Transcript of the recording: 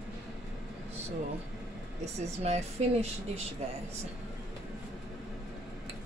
So this is my finished dish, guys.